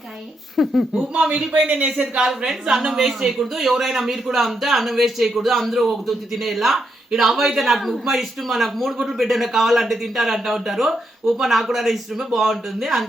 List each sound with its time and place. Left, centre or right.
0.5 s speech: centre
1.5 s a man's voice: right
2.1 s speech: centre